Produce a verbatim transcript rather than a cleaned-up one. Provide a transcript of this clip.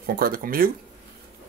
Concorda comigo?